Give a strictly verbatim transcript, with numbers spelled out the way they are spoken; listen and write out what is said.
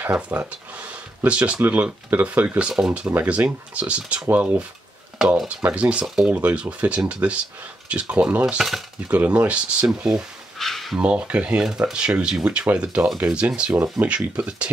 Have that. Let's just a little bit of focus onto the magazine. So it's a twelve dart magazine, so all of those will fit into this, which is quite nice. You've got a nice simple marker here that shows you which way the dart goes in, so you want to make sure you put the tip